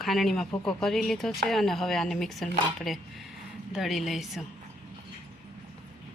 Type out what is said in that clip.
ખાંડણીમાં ભૂકો કરી લીધો છે અને હવે આને મિક્સરમાં આપણે દળી લઈશું.